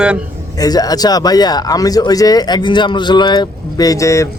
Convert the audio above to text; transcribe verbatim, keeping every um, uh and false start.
এই যে আচ্ছা ভাইয়া, আমি যে ওই যে একদিন যে আমরা আসলে এই যে।